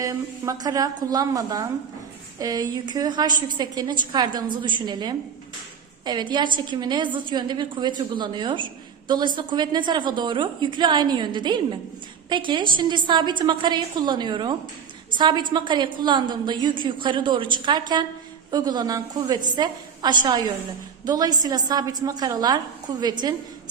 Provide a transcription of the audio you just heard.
Makara kullanmadan yükü H yüksekliğine çıkardığımızı düşünelim. Evet, yer çekimine zıt yönde bir kuvvet uygulanıyor. Dolayısıyla kuvvet ne tarafa doğru? Yüklü aynı yönde, değil mi? Peki şimdi sabit makarayı kullanıyorum. Sabit makarayı kullandığımda yük yukarı doğru çıkarken uygulanan kuvvet ise aşağı yönlü. Dolayısıyla sabit makaralar kuvvetin